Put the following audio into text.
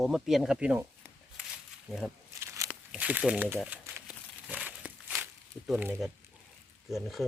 มาเปลี่ยนครับพี่น้อง นี่ครับ ที่ต้นนี่ก็ เกินครึ่ง